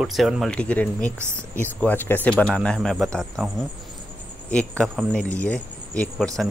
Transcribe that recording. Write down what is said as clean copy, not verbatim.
7 multigrain mix, इसको आज कैसे बनाना है मैं बताता हूँ। एक कप हमने लिए एक पर्सन।